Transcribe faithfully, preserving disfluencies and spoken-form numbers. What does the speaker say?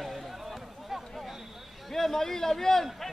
Bien, Maguila, bien.